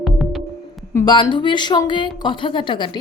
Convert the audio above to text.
বান্ধবীর সঙ্গে কথা কাটাকাটি।